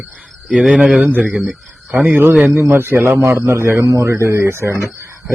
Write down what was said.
ఏదైనా కానీ జరిగింది. కానీ ఈ రోజు అన్ని మర్చి ఎలా మాడుతున్నారు జగన్మోహన్ రెడ్డి చేశాయండి.